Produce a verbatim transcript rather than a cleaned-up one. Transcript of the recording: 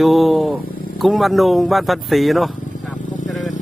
อยู่คุ้มบ้านโนงบ้านพันศรีเนาะ ครับโคกเจริญ